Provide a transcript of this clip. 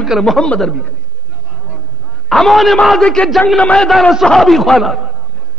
کرے، محمد عربی کرے۔ ہمو نماز کہ جنگ نا میدان آ صحابی خوانار۔